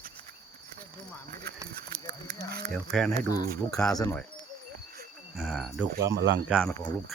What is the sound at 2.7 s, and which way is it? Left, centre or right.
Speech, centre.